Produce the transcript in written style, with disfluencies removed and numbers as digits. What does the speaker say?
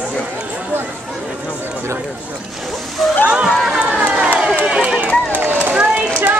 Great job.